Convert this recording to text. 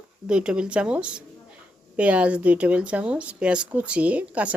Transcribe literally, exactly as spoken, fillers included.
দুই টেবিল চামচ, পেঁয়াজ দুই টেবিল চামচ, পেঁয়াজ কুচি, কাঁচা।